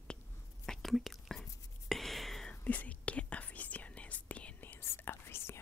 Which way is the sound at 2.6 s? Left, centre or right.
Centre.